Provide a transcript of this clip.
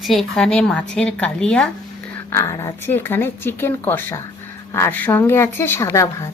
আছে এখানে মাছের কালিয়া, আর আছে এখানে চিকেন কষা, আর সঙ্গে আছে সাদা ভাত।